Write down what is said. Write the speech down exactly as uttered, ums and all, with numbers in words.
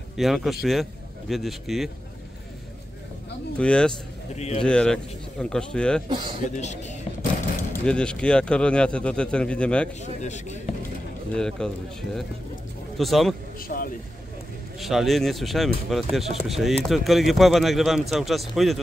I on kosztuje dwie dyszki. Tu jest Dryjerek. On kosztuje Dwie dyszki. Dwie dyszki, a koroniaty to ten, ten widymek. Trzy dyszki. Dryjerek, odwróć się. Tu są? Szali. Szali, nie słyszałem już, po raz pierwszy słyszę. I tu kolegi Pawła nagrywamy cały czas. Po ile tu?